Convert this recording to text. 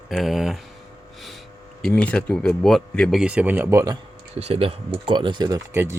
Ini satu board, dia bagi saya banyak board lah. So saya dah buka dan saya dah kaji.